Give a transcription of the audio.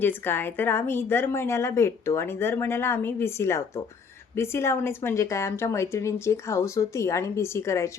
म्हणजेच काय, तर आम्ही दर महिन्याला भेटतो आणि दर महिन्याला आम्ही भिसी लावतो. भिसी लावणेच म्हणजे काय, आमच्या मैत्रिणींची एक हाऊस होती आणि भिसी करायची.